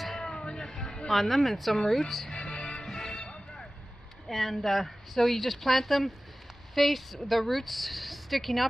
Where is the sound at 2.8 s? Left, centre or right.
Centre.